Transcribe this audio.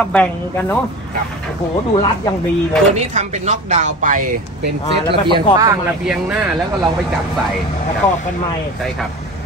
แบ่งกันเนาะ ครับ โอ้โหดูรัดอย่างดีเลย ตัวนี้ทำเป็นน็อกดาวน์ไปเป็นเซตระเบียงข้างระเบียงหน้าแล้วก็เราไปจับใส่ ประกอบกันใหม่ ใช่ครับ